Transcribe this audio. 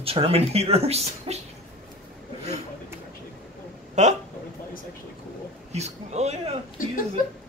Terminator or something. Huh? Lord is actually cool. He's, oh yeah, he is.